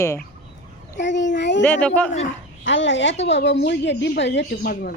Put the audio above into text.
দে তো। আল্লাহ, এত বাবা মুরগি ডিম পাড়ে যেটুক মাঝে মাঝে।